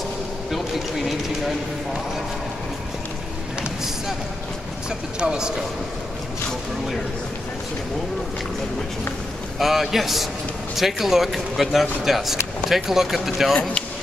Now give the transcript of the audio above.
Built between 1895 and 1897, except the telescope, which was built earlier. So the motor, is that original? Yes. Take a look, but not the desk. Take a look at the dome.